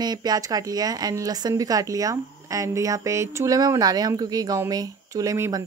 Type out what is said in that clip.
प्याज काट लिया है एंड लहसुन भी काट लिया। एंड यहाँ पे चूल्हे में बना रहे हैं हम, क्योंकि गांव में चूल्हे में ही बनता।